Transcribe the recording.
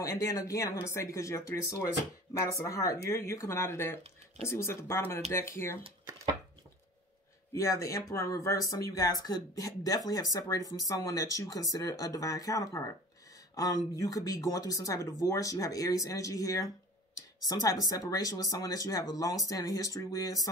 And then again, I'm going to say, because you have Three of Swords, matters of the heart, you're coming out of that. Let's see what's at the bottom of the deck here. You have the Emperor in reverse. Some of you guys could definitely have separated from someone that you consider a divine counterpart. You could be going through some type of divorce. You have Aries energy here. Some type of separation with someone that you have a long-standing history with.